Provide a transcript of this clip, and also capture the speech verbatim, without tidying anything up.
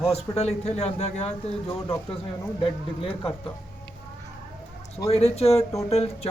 ہسپتال ایتھے لیاندا گیا تے جو ڈاکٹرز نے اوہنوں ڈیڈ ڈکلیئر کرتا۔ سو ایہدے چ ٹوٹل۔